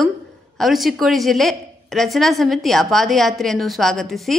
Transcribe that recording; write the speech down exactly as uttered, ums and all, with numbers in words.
ಅವರು ಚಿಕ್ಕೋಡಿ ಜಿಲ್ಲೆ ರಚನಾ ಸಮಿತಿಯ ಪಾದಯಾತ್ರೆಯನ್ನು ಸ್ವಾಗತಿಸಿ.